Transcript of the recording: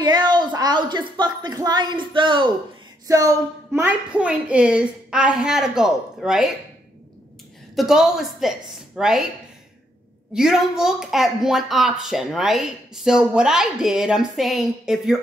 else. I'll just fuck the clients though. So my point is I had a goal, right? The goal is this, right? You don't look at one option, right? So what I did, I'm saying if you're